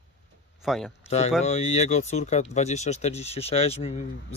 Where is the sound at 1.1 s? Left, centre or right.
Left.